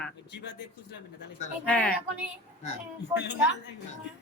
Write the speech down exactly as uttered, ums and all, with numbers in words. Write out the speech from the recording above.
জিভা দিয়ে খুঁজলাম না তাহলে। হ্যাঁ। এখানে যখন হ্যাঁ। করছিলাম।